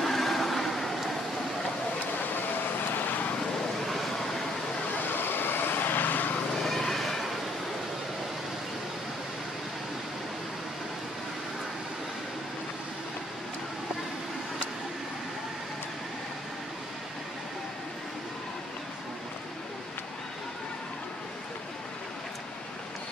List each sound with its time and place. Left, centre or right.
0.0 s vehicle: centre
2.9 s vehicle: left
3.8 s vehicle: centre
4.9 s vehicle: left
6.6 s a sound: centre